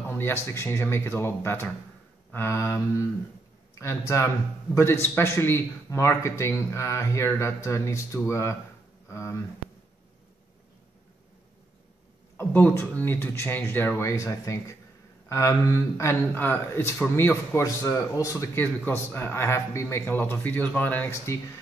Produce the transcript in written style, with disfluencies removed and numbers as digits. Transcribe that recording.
on the AssetXchange and make it a lot better. But it's especially marketing here that needs to both need to change their ways, I think. And it's for me, of course, also the case because I have been making a lot of videos about NXT.